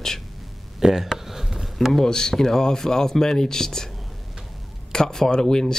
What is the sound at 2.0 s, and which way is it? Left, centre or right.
Speech, left.